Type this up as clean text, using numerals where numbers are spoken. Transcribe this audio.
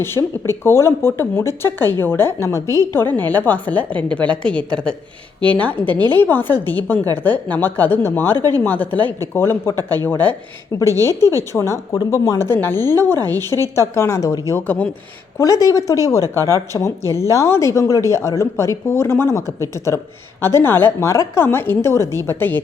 விஷயம், இப்படி கோலம் போட்டு முடித்த கையோட நம்ம வீட்டோட நிலவாசலை 2 விளக்கு ஏற்றுறது. ஏன்னா இந்த நிலைவாசல் தீபங்கிறது நமக்கு அதுவும் இந்த மார்கழி மாதத்தில் இப்படி கோலம் போட்ட கையோட இப்படி ஏற்றி வச்சோன்னா குடும்பமானது நல்ல ஒரு ஐஸ்வர்யத்தாக்கான அந்த ஒரு யோகமும் குலதெய்வத்துடைய ஒரு கடாட்சமும் எல்லா தெய்வங்களுடைய அருளும் பரிபூர்ணமாக நமக்கு பெற்றுத்தரும். அதனால் மறக்காமல் இந்த ஒரு தீபத்தை.